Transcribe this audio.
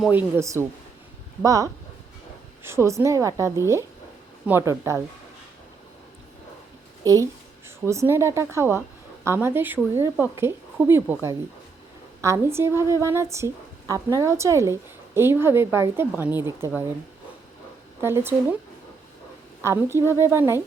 Moringa soup বা সজনে ডাঁটা দিয়ে মটর ডাল। এই সজনে ডাঁটা খাওয়া আমাদের শরীরের পক্ষে খুবই উপকারী। আমি যেভাবে বানাচ্ছি, আপনারাও চাইলে এইভাবে বাড়িতে বানিয়ে দেখতে পারেন। তাহলে চলুন, আমি কিভাবে বানাই।